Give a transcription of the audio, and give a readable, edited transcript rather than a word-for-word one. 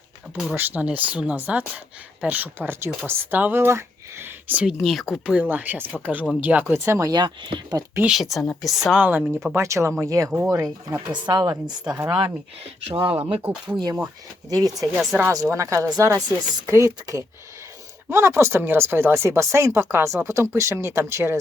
Борошно несу назад, першу партію поставила. Сьогодні купила, зараз покажу вам, дякую. Це моя підписчиця написала мені, побачила моє горе і написала в інстаграмі, що Алла, ми купуємо. І дивіться, я зразу, вона каже, зараз є скидки. Вона просто мені розповідала, свій басейн показувала, потім пише мені там через.